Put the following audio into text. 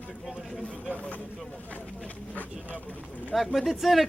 Так, медицина.